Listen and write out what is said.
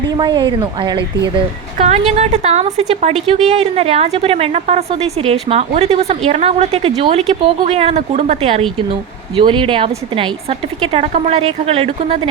പരാതിയുമായിരുന്നു അയാൾ എത്തിയത്. കാഞ്ഞങ്ങാട്ട് താമസിച്ച് പഠിക്കുകയായിരുന്ന രാജപുരം എണ്ണപ്പാറ സ്വദേശി രേഷ്മ ഒരു ദിവസം എറണാകുളത്തേക്ക് ജോലിക്ക് പോകുകയാണെന്ന് കുടുംബത്തെ അറിയിക്കുന്നു. ജോലിയുടെ ആവശ്യത്തിനായി സർട്ടിഫിക്കറ്റ് അടക്കമുള്ള രേഖകൾ എടുക്കുന്നതിനായി.